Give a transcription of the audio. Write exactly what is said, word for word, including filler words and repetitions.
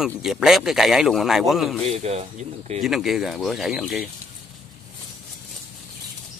Dẹp lép cái cây ấy luôn, cái này quấn kia kìa, dính đằng kia. Dính đằng kia kìa, bữa xảy đằng kia.